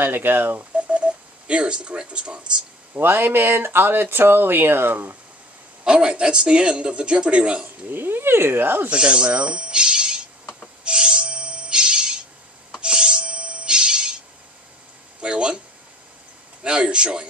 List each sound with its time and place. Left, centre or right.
0.0 s speech: right
0.7 s telephone dialing: right
2.9 s speech: right
5.9 s speech: centre
7.9 s speech: right
8.5 s speech: right
8.9 s speech: right
10.8 s music: right
15.1 s a sound: right
16.6 s speech: right